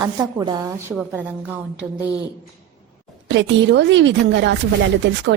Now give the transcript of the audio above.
అంతా కూడా శుభప్రదంగా ఉంటుంది. ప్రతిరోజు ఈ విధంగా రాశి ఫలాలు తెలుసుకోవడానికి.